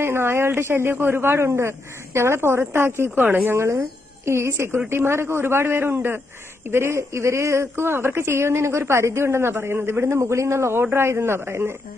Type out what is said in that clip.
നായകളുടെ ശല്യമൊക്കെ ഒരുപാടുണ്ട്. ഞങ്ങളെ പുറത്താക്കിക്കുവാണ്. ഞങ്ങള് ഈ സെക്യൂരിറ്റിമാരൊക്കെ ഒരുപാട് പേരുണ്ട്. ഇവർക്ക് അവർക്ക് ചെയ്യുന്നതിനൊക്കെ ഒരു പരിധി ഉണ്ടെന്നാ പറയുന്നത്. ഇവിടുന്ന് മുകളിൽ നിന്നുള്ള ഓർഡർ ആയതെന്നാ പറയുന്നത്.